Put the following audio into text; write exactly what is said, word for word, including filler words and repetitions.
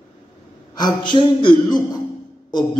Have changed the look of the.